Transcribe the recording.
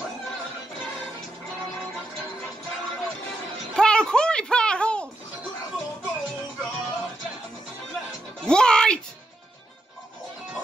Pothole Corey pothole! White!